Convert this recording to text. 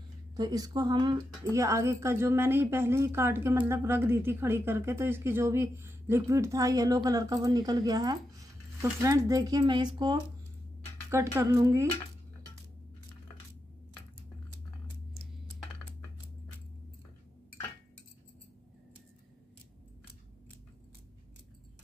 तो इसको हम ये आगे का जो मैंने ये पहले ही काट के मतलब रख दी थी खड़ी करके, तो इसकी जो भी लिक्विड था येलो कलर का वो निकल गया है। तो फ्रेंड्स देखिए मैं इसको कट कर लूँगी।